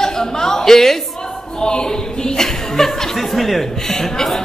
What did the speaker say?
Amount is 6 million.